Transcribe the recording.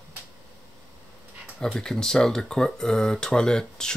Avec une salle de toilette.